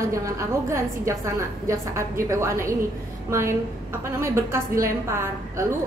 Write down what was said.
Jangan arogan si jaksa JPU Ana ini main apa namanya berkas dilempar, lalu.